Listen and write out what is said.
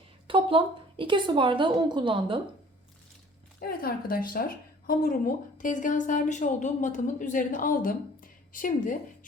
Toplam 2 su bardağı un kullandım. Evet arkadaşlar, hamurumu tezgaha sermiş olduğum matımın üzerine aldım. Şimdi